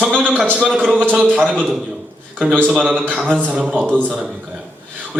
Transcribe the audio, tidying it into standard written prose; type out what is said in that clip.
성경적 가치관은 그런 것처럼 다르거든요. 그럼 여기서 말하는 강한 사람은 어떤 사람일까요? 우리